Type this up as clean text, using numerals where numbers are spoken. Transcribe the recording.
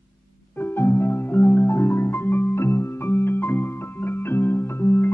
(no speech)